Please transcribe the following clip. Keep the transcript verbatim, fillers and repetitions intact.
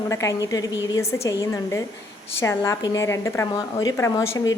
കൂടെ കഴിഞ്ഞിട്ടൊരു വീഡിയോസ് ചെയ്യുന്നുണ്ട് ഇൻഷാല്ലാ. പിന്നെ രണ്ട് പ്രമോ ഒരു പ്രമോഷൻ വീഡിയോ.